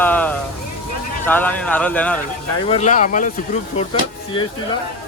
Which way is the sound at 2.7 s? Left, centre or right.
Centre.